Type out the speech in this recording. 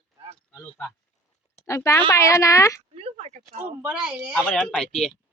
มาลูกป่ะ ต่างๆไปแล้วนะ อุ้มบ่ได้เลย เอาไปเดี๋ยวมันไปตี